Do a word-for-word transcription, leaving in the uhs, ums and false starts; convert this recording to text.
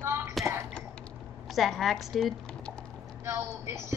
Knockback. Is that hacks, dude? No, it's just.